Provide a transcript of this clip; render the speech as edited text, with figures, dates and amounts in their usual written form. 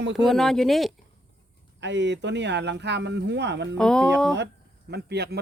ผัวนอนอยู่นี่ ไอ้ตัวเนี้ยหลังคามันรั่ว มันเปียกหมด มันเปียกหมด